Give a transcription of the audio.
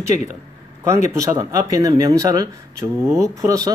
주격이든 관계부사든 앞에 있는 명사를 쭉 풀어서.